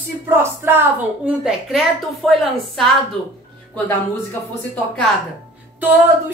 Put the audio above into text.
Se prostravam. Um decreto foi lançado. Quando a música fosse tocada, todos